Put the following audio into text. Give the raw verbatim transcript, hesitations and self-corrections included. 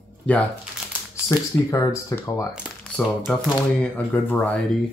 Yeah, sixty cards to collect. So definitely a good variety.